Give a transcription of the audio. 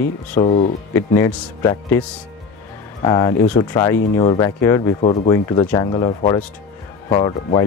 So it needs practice, and you should try in your backyard before going to the jungle or forest for